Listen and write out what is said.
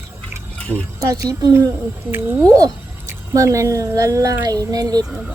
90 มื้อ โอ้โห บ่แม่นละลายในลิ้น